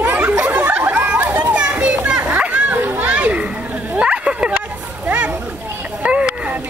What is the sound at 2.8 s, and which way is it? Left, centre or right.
Children playing, right.